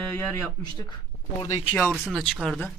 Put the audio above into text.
Yer yapmıştık. Orada iki yavrusunu da çıkardı.